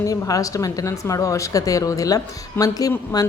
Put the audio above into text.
ಬಹಳಷ್ಟು ಮೇಂಟೆನೆನ್ಸ್ ಮಾಡುವ ಅವಶ್ಯಕತೆ ಇರುವುದಿಲ್ಲ. ಮಂತ್ಲಿ.